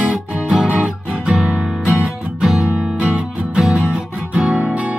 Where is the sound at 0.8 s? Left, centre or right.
Centre.